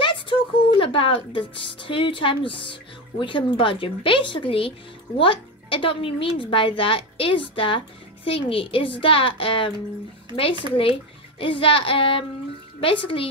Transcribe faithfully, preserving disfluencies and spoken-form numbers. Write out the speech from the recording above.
Let's talk all about the two times weekend budget. Basically, what Adopt Me means by that is that thingy is that um basically is that um basically.